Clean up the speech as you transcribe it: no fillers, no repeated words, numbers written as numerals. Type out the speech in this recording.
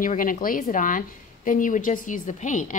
You were going to glaze it on, then you would just use the paint.